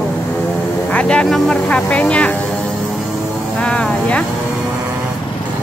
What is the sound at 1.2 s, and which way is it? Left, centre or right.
Speech, centre.